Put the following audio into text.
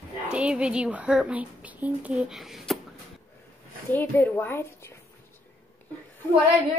David, you hurt my pinky. David, why did you... What I do?